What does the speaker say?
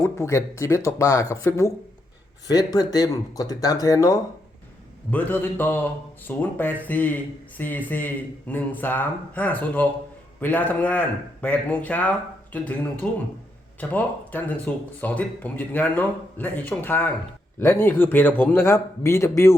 วุฒิภูเก็ต GPS ตกปลากับ Facebook เฟซเพื่อนเต็มกดติดตามแทนเนาะ เบอร์โทรติดต่อ 084 44 13 506 เวลาทำงาน 8 โมงเช้าจนถึง 1 ทุ่ม เฉพาะจันทร์ถึงศุกร์เสาร์อาทิตย์ผมหยุดงานเนาะและอีกช่องทาง และนี่คือเพจของผมนะครับ BW.